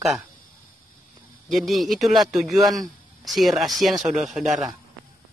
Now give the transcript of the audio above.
Jadi itulah tujuan sihir Asian, saudara-saudara.